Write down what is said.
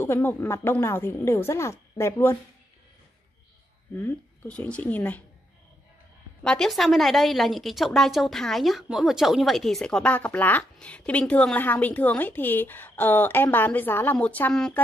Cái mặt bông nào thì cũng đều rất là đẹp luôn. Cô chú anh chị nhìn này. Và tiếp sang bên này đây là những cái chậu đai châu Thái nhá. Mỗi một chậu như vậy thì sẽ có 3 cặp lá. Thì bình thường là hàng bình thường ấy thì em bán với giá là 100 cây.